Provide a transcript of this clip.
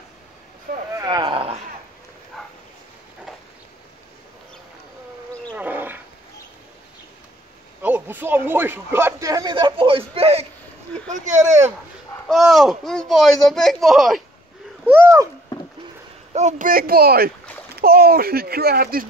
Oh, besar boy. God damn it, that boy is big. Look at him. Oh, this boy is a big boy. Woo! Oh, big boy. Holy crap, this